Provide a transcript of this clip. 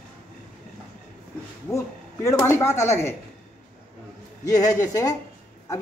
वो पेड़ वाली बात अलग है। ये है जैसे।